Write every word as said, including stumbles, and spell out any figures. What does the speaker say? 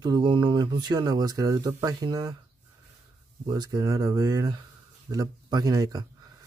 No me funciona, voy a descargar de otra página. Voy a descargar, a ver, de la página de acá.